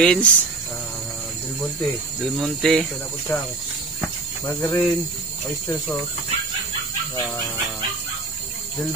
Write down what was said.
Beans. Del Monte. Del Monte. Pineapple chunks. Margarine, oyster sauce, Del